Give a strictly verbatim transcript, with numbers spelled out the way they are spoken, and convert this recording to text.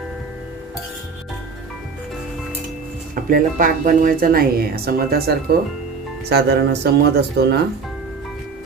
आपल्याला पाक बनवायचा नाही आहे, असं मधासारखं साधारण असं मध असतो ना.